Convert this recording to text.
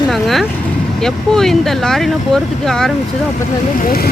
இருந்தாங்க. எப்போது இந்த லாரியில் போகிறதுக்கு ஆரம்பிச்சதோ அப்போதுலேருந்து மோசம்.